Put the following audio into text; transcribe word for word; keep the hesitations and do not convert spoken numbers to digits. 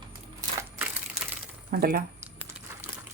ഉണ്ടല്ലോ.